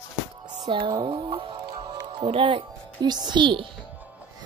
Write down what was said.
So, hold on. You see.